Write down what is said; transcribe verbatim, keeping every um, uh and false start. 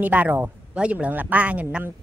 Barrel với dung lượng là ba nghìn năm.